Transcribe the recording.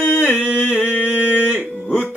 歌。